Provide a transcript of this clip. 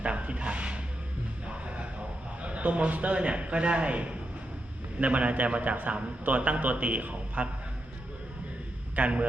ตามทิศทาง ตัว monster เนี่ยก็ได้ แรงบันดาลใจมาจาก 3 ตัวตั้งตัวตีของพรรคการเมือง